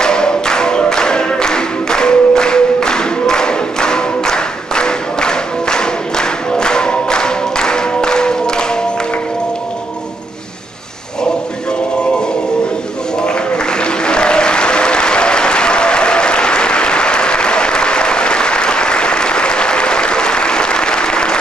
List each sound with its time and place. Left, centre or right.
0.0 s music: centre
14.0 s applause: left